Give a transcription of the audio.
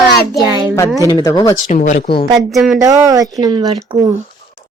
అధ్యాయము 18వ వచనము వరకు. 18వ వచనం వరకు.